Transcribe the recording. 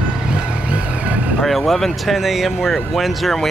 All right, 11:10 a.m. We're at Windsor, and we